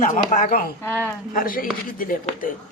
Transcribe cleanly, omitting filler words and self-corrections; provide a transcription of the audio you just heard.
Ama pa kong. Har se iji dile pote.